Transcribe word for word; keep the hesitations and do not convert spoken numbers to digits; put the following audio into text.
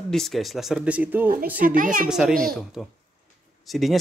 Disc guys, laserdisc itu C D-nya sebesar ini tuh, tuh. C D-nya.